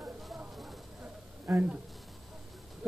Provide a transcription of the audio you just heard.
And.